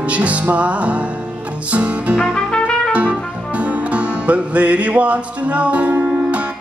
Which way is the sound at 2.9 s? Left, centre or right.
Right.